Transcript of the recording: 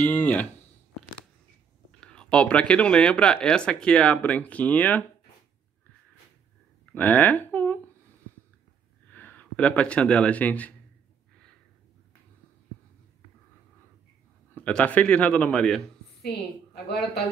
Ó, pra quem não lembra, essa aqui é a branquinha, né? Olha a patinha dela, gente. Ela tá feliz, né, Dona Maria? Sim, agora tá.